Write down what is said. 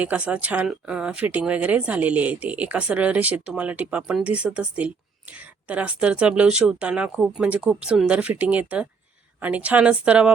कसा छान फिटिंग वगैरे झालेली आहे ते. एका सरळ रेषेत तुम्हाला टिपा पण दिसत असतील. तर अस्तरचा ब्लाऊज शिवताना खूप म्हणजे खूप सुंदर फिटिंग येतं आणि छान अस्तरावा.